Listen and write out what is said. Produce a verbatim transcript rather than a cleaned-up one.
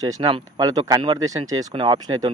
చేసినా వాళ్ళతో కన్వర్జేషన్ చేసుకునే ఆప్షన్ అయితే.